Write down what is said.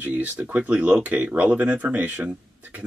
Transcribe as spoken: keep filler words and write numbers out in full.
To quickly locate relevant information to connect.